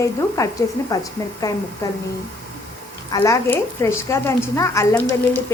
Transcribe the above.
5 cut చేసిన పచ్చిమిరపకాయ ముక్కల్ని, అలాగే ఫ్రెష్గా దంచిన అల్లం వెల్లుల్లి.